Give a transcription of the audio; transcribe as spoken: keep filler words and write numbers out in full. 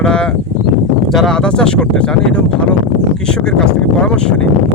আপনারা যারা আদা চাষ করতে চান, এরকম ভালো কৃষকের কাছ থেকে পরামর্শ নিন।